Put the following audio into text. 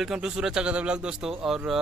Welcome to Suraj Chakradhar vlog दोस्तों। और।